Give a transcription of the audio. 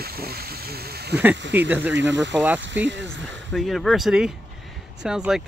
He doesn't remember philosophy. Is the university. Sounds like